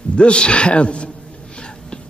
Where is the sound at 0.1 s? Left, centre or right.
Left.